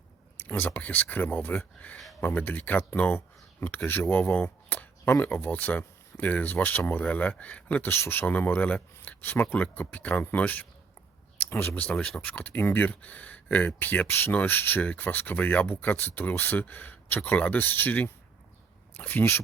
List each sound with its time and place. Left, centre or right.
0.3 s speech: left
7.9 s speech: left
11.3 s a sound: left
11.7 s speech: centre